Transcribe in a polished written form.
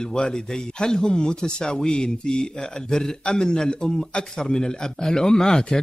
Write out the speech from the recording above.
الوالدين هل هم متساوين في البر أم أن الأم أكثر من الأب؟ الأم آكد.